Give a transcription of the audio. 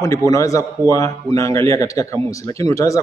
Ndipo unaweza kuwa unaangalia katika kamusi, lakini utaweza.